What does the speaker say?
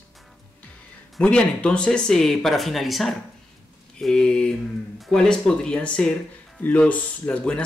Muy bien, entonces, para finalizar, ¿cuáles podrían ser las buenas